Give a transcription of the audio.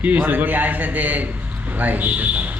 কি হয়েছে? পরে দিয়ে আইসা দিয়ে লাই দিতে তারা।